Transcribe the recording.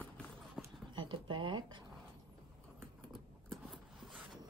At the back.